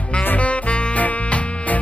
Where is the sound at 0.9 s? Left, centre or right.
Left.